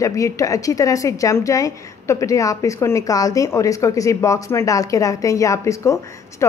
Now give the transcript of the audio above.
जब ये अच्छी तरह से जम जाए तो फिर आप इसको निकाल दें और इसको किसी बॉक्स में डाल के रख दें या आप इसको स्टोर।